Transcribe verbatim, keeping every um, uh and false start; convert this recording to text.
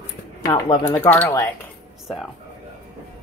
Not loving the garlic, so.